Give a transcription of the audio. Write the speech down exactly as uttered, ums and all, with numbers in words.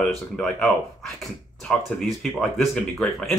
They're just gonna be like, oh, I can talk to these people. Like, this is gonna be great for my